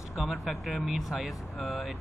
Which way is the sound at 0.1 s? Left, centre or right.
Centre.